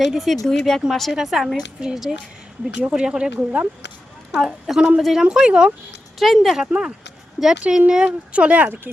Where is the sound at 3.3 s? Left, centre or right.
Right.